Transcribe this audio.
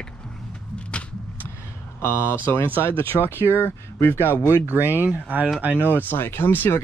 So inside the truck here, we've got wood grain. I know it's like, let me see if I